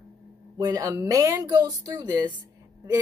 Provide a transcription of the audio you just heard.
When a man goes through this,